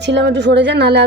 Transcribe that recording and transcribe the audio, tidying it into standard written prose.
ছিলাম একটু সরে যা, নাহলে।